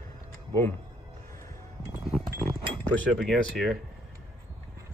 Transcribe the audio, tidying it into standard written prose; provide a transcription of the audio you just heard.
Boom. Push it up against here.